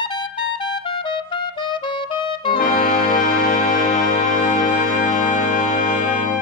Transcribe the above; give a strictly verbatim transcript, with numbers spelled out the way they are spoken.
(no speech)